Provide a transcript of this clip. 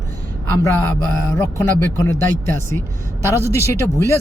আমরা রক্ষণাবেক্ষণের দায়িত্বে আছি, তারা যদি সেটা ভুলে।